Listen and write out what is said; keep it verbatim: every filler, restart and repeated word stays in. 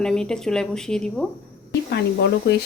আমি এটা চুলায় বসিয়ে দিব। পানি বলক হয়ে।